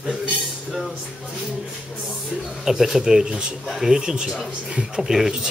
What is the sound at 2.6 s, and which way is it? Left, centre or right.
Speech, centre.